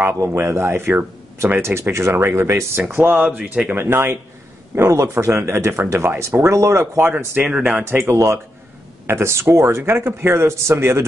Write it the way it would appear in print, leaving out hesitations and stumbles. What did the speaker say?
Problem with if you're somebody that takes pictures on a regular basis in clubs or you take them at night, you want to look for a different device. But we're going to load up Quadrant Standard now and take a look at the scores and kind of compare those to some of the other